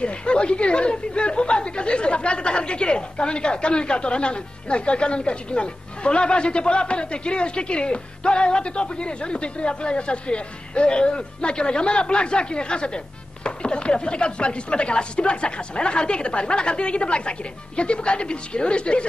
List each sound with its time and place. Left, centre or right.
0.0 s a woman's voice: left